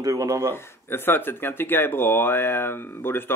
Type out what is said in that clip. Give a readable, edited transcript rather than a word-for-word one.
Duran Damberg? Förutsättningarna tycker jag är bra. Både